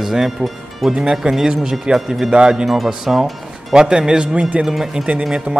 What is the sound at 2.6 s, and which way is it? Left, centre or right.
Speech, centre.